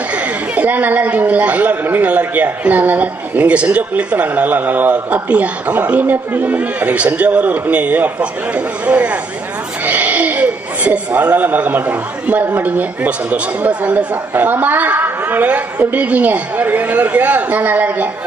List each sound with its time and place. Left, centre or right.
0.1 s a woman's voice: right